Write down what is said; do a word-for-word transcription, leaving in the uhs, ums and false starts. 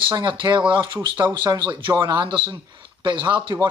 Singer Terry Luttrell still sounds like Jon Anderson, but it's hard to work.